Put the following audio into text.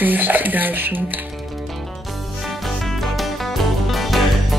Część dalszą.